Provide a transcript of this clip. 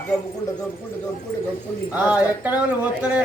దొబ్బుకుంటూ దొబ్బుకుంటూ దొబ్బుకుంటూ దొబ్బుకుంటూ ఎక్కడ వాళ్ళు పోతలే.